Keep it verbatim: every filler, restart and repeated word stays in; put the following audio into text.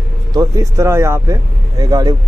तो इस तरह यहाँ पे ये गाड़ी।